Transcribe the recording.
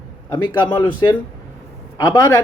আমি কামাল হোসেন আবার।